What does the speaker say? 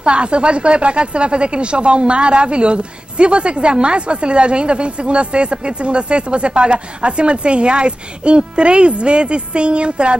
Fácil, pode correr pra cá que você vai fazer aquele enxoval maravilhoso. Se você quiser mais facilidade ainda, vem de segunda a sexta, porque de segunda a sexta você paga acima de R$ 100 em 3 vezes sem entrada.